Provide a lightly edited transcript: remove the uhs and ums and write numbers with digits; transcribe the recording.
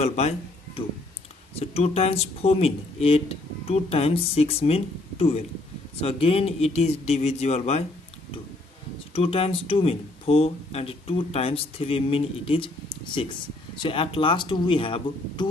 By 2. So 2 times 4 mean 8, 2 times 6 mean 12. So again it is divisible by 2. So 2 times 2 mean 4 and 2 times 3 mean it is 6. So at last we have 2.